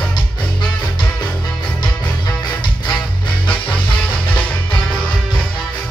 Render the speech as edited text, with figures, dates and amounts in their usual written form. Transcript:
(no speech)